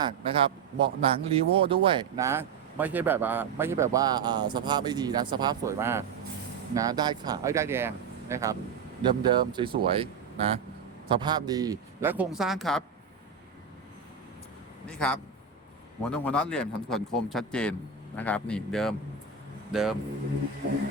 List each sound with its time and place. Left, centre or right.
0.0 s speech: centre
14.8 s speech: centre